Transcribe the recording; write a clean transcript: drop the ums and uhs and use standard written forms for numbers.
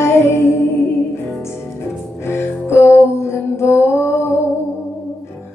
Golden bow.